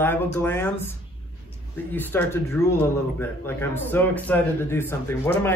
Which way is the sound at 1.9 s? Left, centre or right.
Centre.